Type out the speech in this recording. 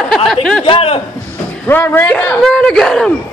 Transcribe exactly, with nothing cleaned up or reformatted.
I think you got him. Run, Randa! Get him, Randa, get him!